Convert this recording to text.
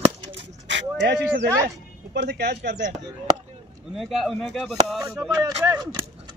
Catch ही शज़ेल है, ऊपर से कैच कर दे। उन्हें क्या बता दो।